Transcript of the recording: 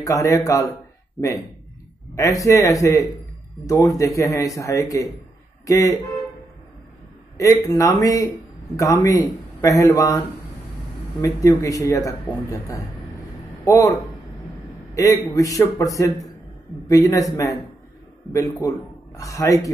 कार्यकाल में ऐसे ऐसे दोष देखे हैं इस हाई के कि एक नामी गामी पहलवान मृत्यु की शैया तक पहुंच जाता है और एक विश्व प्रसिद्ध बिजनेसमैन बिल्कुल हाई की।